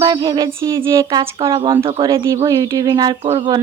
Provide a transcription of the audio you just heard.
এবার ভেবেছি যে কাজ করা বন্ধ করে দিব, ইউটিউবিং আর করব।